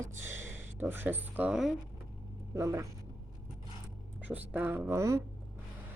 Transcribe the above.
To wszystko. Dobra. Przestawą.